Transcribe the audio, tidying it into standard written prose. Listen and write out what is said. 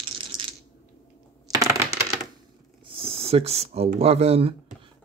611.